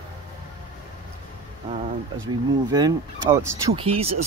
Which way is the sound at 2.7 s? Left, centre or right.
Centre.